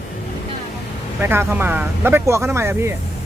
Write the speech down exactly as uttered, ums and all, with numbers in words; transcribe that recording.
ไม่กล้าเข้ามา แล้วไปกลัวเขาทำไมอะพี่?